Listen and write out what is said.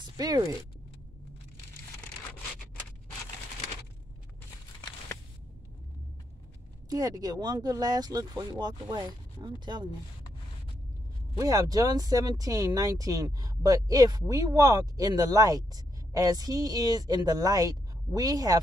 Spirit. He had to get one good last look before he walked away. I'm telling you. We have John 17:19. But if we walk in the light, as he is in the light, we have